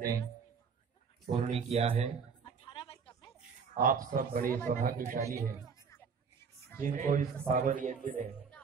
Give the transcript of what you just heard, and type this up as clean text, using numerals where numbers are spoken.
ने पूर्ण किया है। आप सब बड़े सौभाग्यशाली हैं जिनको इस पावन यज्ञ में।